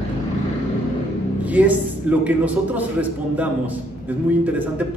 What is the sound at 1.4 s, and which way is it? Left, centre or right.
A man's voice, centre.